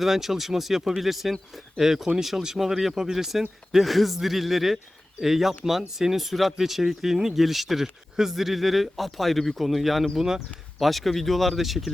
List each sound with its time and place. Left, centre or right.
0.0 s speech: centre
10.2 s speech: centre
10.8 s speech: centre